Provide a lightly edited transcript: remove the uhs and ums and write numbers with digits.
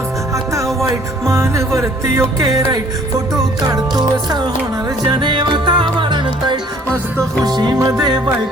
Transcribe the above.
आता वाईट, मान वरती, okay right. Photo काढतो असा होणार ज्याने वातावरण टाईट, मस्त खुशीमध्ये वाईट.